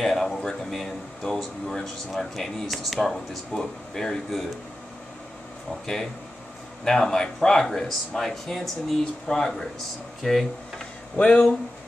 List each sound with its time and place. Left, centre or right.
0.0 s speech: centre
6.8 s speech: centre
11.1 s speech: left